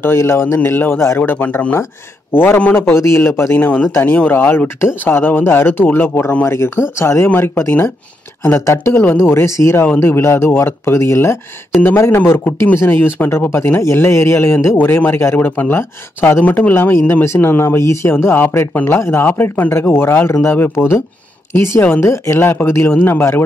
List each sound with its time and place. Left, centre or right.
0.0 s speech: left
3.5 s speech: left
9.8 s speech: left